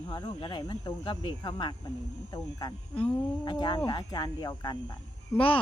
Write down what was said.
หัวลงก็ได้มันตรงกับเด็กเขามักบัดนี้มันตรงกัน โอ้ อาจารย์กับอาจารย์เดียวกันบัด บ่